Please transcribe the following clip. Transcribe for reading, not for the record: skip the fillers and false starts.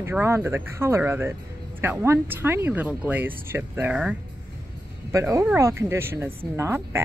Drawn to the color of it. It's got one tiny little glaze chip there, but overall condition is not bad.